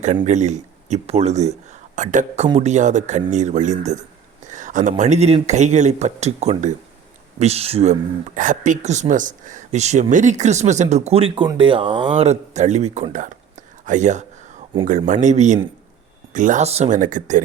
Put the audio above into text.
கண்களில் இப்பொழுது அடக்க முடியாத கண்ணீர் வழிந்தது. அந்த மனிதரின் கைகளை பற்றி கொண்டு wish you happy Christmas, wish you merry Christmas என்று கூறிக்கொண்டே ஆற தழுவிக்கொண்டார். ஐயா, உங்கள் மனைவியின் விலாசம் எனக்கு தெரியும்.